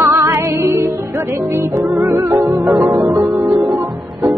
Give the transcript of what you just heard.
Why should it be true?